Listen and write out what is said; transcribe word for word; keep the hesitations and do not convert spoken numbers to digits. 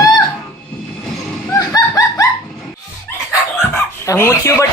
હું થયું? બટ.